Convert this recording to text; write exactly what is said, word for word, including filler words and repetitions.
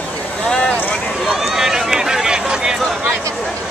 Again, again, again, again, again.